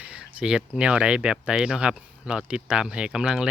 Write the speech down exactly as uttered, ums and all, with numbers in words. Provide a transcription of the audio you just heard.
สิเฮ็ดแนวใดแบบใดเนาะครับรอติดตามให้กำลังแรง